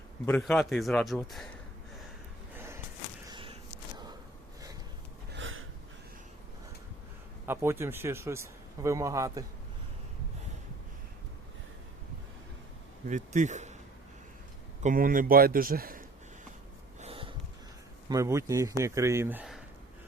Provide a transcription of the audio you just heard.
Брехати і зраджувати. А потім ще щось вимагати від тих, кому не байдуже майбутнє їхньої країни.